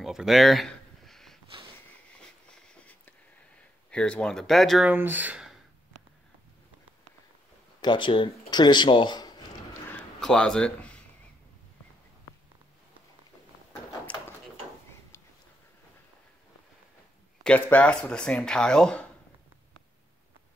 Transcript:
Over there. Here's one of the bedrooms. Got your traditional closet. Guest bath with the same tile.